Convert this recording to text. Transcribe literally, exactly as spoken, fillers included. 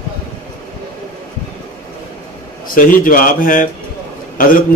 सही जवाब है हज़रत।